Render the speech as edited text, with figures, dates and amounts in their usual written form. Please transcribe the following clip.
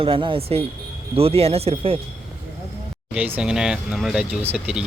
रहा है ना, ऐसे दूध ही है ना सिर्फ। ഗൈസ്, അങ്ങനെ നമ്മളുടെ ജ്യൂസ് എത്തിയിരിക്കും.